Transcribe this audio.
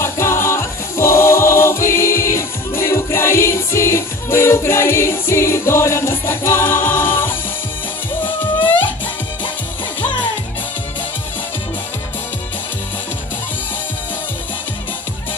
Бо ми українці, доля в нас така.